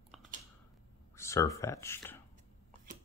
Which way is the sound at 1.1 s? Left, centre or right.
Centre.